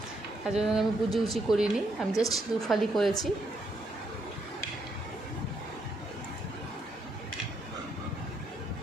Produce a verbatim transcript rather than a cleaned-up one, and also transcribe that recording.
তার জন্য আমি কুচি কুচি করিনি, আমি জাস্ট দুফালি করেছি।